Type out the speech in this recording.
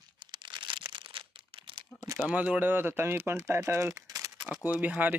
તમારા જોડે હોય તો તમે પણ ટાઇટલ કોઈ બી સારી.